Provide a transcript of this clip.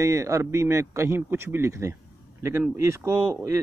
अरबी में कहीं कुछ भी लिख दें, लेकिन इसको।